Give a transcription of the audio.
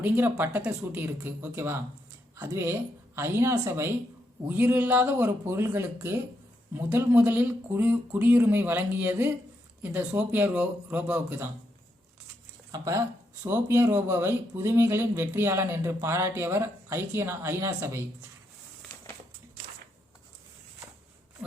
அப்படிங்கிற பட்டத்தை சூட்டியிருக்கு. ஓகேவா? அதுவே ஐநா சபை உயிரில்லாத ஒரு பொருள்களுக்கு முதலில் குடியுரிமை வழங்கியது இந்த சோபியா ரோபோவுக்கு தான். அப்போ சோபியா ரோபோவை புதுமைகளின் வெற்றியாளன் என்று பாராட்டியவர் ஐநா சபை.